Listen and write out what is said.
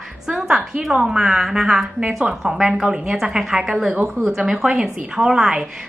ซึ่งจากที่ลองมานะคะ ในส่วนของแบรนด์เกาหลีเนี่ยจะคล้ายๆกันเลยก็คือจะไม่ค่อยเห็นสีเท่าไหร่